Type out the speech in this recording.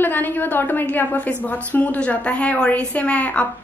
लगाने के बाद ऑटोमेटिकली आपका फेस बहुत स्मूथ हो जाता है। और इसे मैं आप